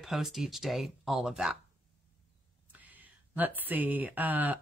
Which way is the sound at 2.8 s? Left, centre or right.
Right.